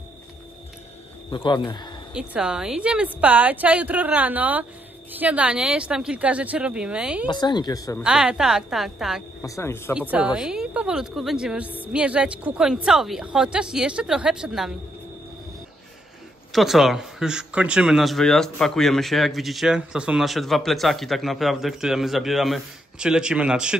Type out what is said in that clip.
Dokładnie. I co? Idziemy spać, a jutro rano śniadanie, jeszcze tam kilka rzeczy robimy i... Basenik jeszcze, myślę. A, tak. Basenik, trzeba I co? Popływać. I powolutku będziemy już zmierzać ku końcowi, chociaż jeszcze trochę przed nami. To co? Już kończymy nasz wyjazd, pakujemy się, jak widzicie. To są nasze dwa plecaki tak naprawdę, które my zabieramy. Czy lecimy na 3